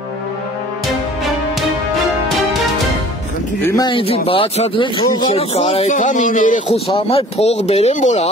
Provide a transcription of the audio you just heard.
Հիմա ինձ բացատրեք, չեմ կարա այդքան իմ երեխուս համար փող բերեմ, որ։